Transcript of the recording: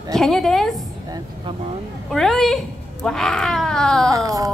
Can you dance? Dance, come on. Really? Wow.